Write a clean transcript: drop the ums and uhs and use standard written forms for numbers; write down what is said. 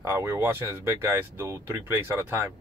We were watching this big guys do 3 plates at a time.